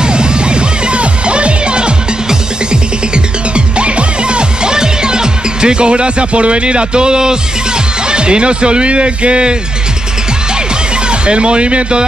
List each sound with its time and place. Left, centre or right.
0.0 s music: right
11.1 s speech: right